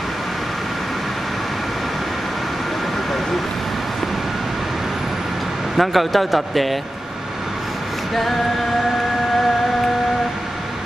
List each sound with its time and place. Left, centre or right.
5.8 s speech: centre